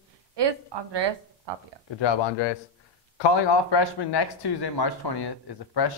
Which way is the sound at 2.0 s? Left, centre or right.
Left.